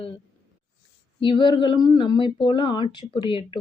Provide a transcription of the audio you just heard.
இவர்களும் நம்மைப்போல ஆட்சி புரியட்டும்.